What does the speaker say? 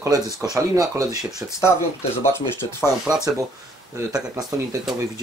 Koledzy z Koszalina, koledzy się przedstawią. Tutaj zobaczmy, jeszcze trwają prace, bo tak jak na stronie internetowej